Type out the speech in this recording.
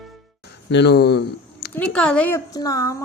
నేను నీకు అదే చెప్తున్నా.